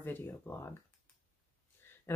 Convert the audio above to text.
Video blog. And